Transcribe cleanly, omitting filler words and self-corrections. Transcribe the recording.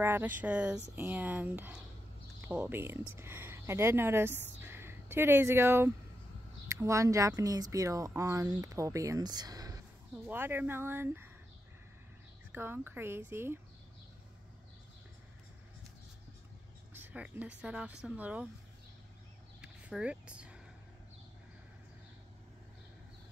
Radishes and pole beans. I did notice 2 days ago one Japanese beetle on the pole beans. The watermelon is going crazy. Starting to set off some little fruits.